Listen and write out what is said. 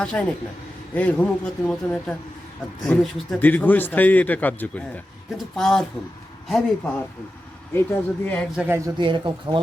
রাসায়নিক না, এই হোমিওপ্যাথির মতন একটা ধীরে সুস্থ একটা দীর্ঘস্থায়ী এটা কার্যকারিতা। হ্যাঁ, কিন্তু powerful, heavy powerful. এটা যদি এক জায়গায় যদি এরকম খামাল।